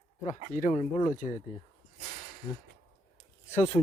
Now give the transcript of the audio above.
보라, 이름을 뭘로 지어야 돼요? 응? 서순.